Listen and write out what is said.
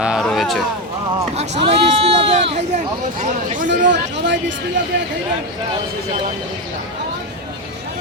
রয়েছে। আর সবাই বিসমিল্লাহ করে খাইবেন, অনুরোধ, সবাই বিসমিল্লাহ করে খাইবেন।